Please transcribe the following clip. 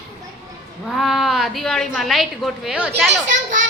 વાહ, દિવાળીમાં લાઈટ ગોઠવે હો. ચાલો.